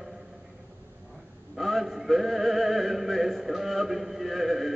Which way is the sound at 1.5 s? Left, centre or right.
Centre.